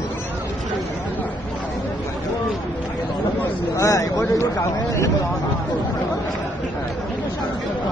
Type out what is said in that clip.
哎，我这有张。